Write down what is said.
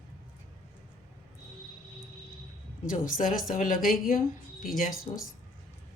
જો સરસ હવે લગાઈ ગયો પીઝા સોસ.